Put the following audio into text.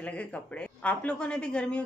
लगे कपड़े। आप लोगों ने भी गर्मियों।